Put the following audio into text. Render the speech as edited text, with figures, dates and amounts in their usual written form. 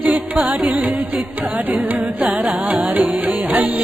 పాటిల్చి పాటించరారే.